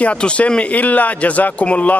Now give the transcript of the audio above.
Hatusemi ila jazakumullah.